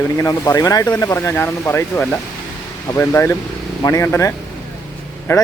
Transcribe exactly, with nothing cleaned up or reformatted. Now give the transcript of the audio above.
ഇവനിങ്ങനെ ഒന്ന് പറയും, ഇവനായിട്ട് തന്നെ പറഞ്ഞാൽ, ഞാനൊന്നും പറയിച്ചതല്ല. അപ്പോൾ എന്തായാലും മണികണ്ഠന്. എടാ.